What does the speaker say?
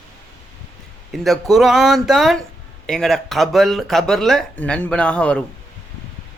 இந்த குர்ஆன் தான் எங்களோட கபரில் நண்பனாக வரும்.